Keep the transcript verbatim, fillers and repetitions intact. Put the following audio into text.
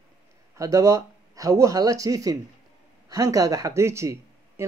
Haddaba hawo ha la jiifin, hankaaga xaqiiji.